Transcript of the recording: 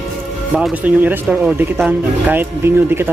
Baka gusto nyo i-restore or dikitan, kahit di nyo dikitan.